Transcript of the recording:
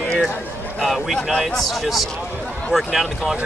Here, weeknights, just working out in the concrete.